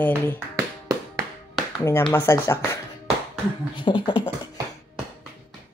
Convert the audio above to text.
Nelly. Minamassage ako.